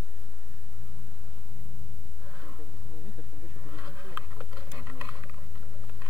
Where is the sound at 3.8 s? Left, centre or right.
Right.